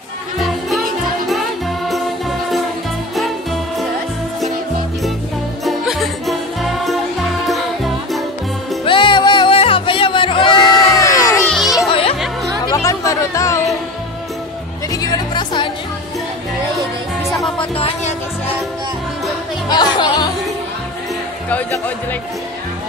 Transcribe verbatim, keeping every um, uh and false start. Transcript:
Weh, weh, weh, H P-nya baru. Weh. Oh ya? Apa kan baru tahu. Jadi gimana perasaannya? Bisa fotoan ya guys ya, nggak minjem ke ini. Oh. Kau ojek ojek.